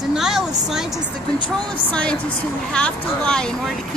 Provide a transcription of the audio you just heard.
Denial of scientists, the control of scientists who have to lie in order to keep